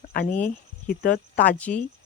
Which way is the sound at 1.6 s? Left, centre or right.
Centre.